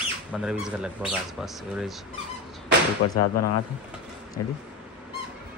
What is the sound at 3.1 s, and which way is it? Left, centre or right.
Speech, left.